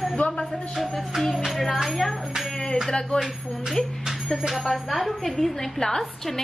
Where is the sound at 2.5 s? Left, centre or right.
Centre.